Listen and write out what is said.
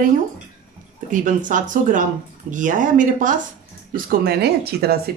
रही हूँ। तकरीबन 700 ग्राम घिया है मेरे पास, जिसको मैंने अच्छी तरह से।